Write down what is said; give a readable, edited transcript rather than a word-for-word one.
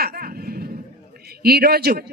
ఈరోజు.